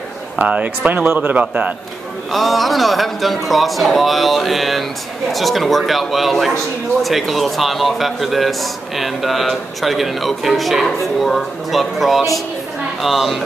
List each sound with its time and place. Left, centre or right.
0.4 s speech: right
2.3 s a man's voice: centre